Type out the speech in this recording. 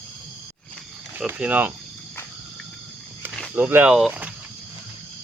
พี่น้อง สรุปแล้ว